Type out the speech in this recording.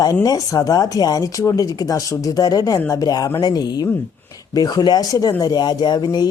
തന്നെ സദാ ധ്യാനിച്ചുകൊണ്ടിരിക്കുന്ന ശ്രുതിധരൻ എന്ന ബ്രാഹ്മണനെയും ബഹുലാശൻ എന്ന രാജാവിനെയും.